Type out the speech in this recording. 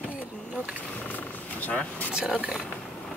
Okay. I'm sorry? I said okay.